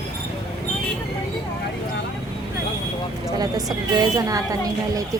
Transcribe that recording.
चला तर सगळेजण आता निघाले. ते.